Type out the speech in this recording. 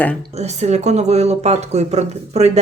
Силіконовою лопаткою пройдемо.